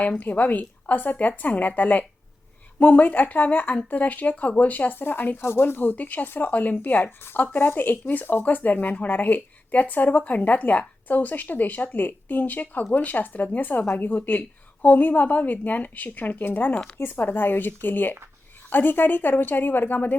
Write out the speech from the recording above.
कायम ठेवावी, असं त्यात सांगण्यात आलंय. मुंबईत 18व्या आंतरराष्ट्रीय खगोलशास्त्र आणि खगोल भौतिकशास्त्र ऑलिम्पियाड 11 ते 21 ऑगस्ट दरम्यान होणार आहे. त्यात सर्व खंडातल्या 64 देशातले 300 खगोलशास्त्रज्ञ सहभागी होतील. होमी भाभा विज्ञान शिक्षण केंद्रानं ही स्पर्धा आयोजित केली आहे. अधिकारी कर्मचारी वर्गामध्ये.